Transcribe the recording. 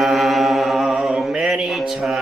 How many times?